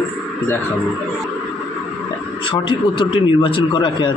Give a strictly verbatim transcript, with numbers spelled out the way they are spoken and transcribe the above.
দেখাবো। সঠিক উত্তরটি নির্বাচন করো। একে।